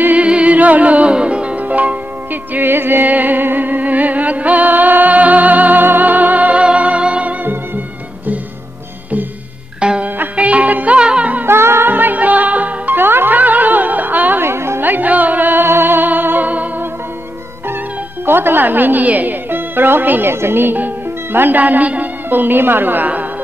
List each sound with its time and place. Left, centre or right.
0.0 s music: right
2.5 s music: right
9.8 s music: centre
11.0 s music: right
11.4 s music: right
11.9 s music: right
14.4 s music: right
14.9 s music: right
18.2 s a woman's voice: right